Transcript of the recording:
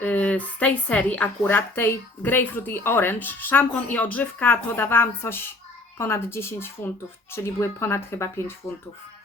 Z tej serii akurat, tej Grapefruit i Orange, szampon i odżywka, to dawałam coś ponad 10 funtów, czyli były ponad chyba 5 funtów.